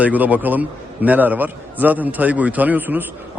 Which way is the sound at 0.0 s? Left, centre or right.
Centre.